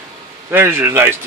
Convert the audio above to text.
There's your nice